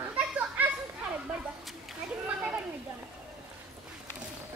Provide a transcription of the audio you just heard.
তো আসুন খারাপ বাড়ি না কিন্তু মাথায় বাড়ি।